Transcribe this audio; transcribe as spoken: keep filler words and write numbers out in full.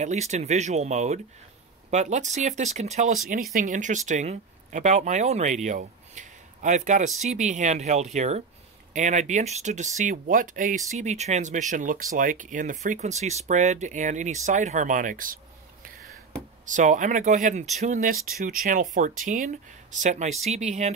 At least in visual mode. But let's see if this can tell us anything interesting about my own radio. I've got a C B handheld here, and I'd be interested to see what a C B transmission looks like in the frequency spread and any side harmonics. So I'm gonna go ahead and tune this to channel fourteen, set my C B handheld.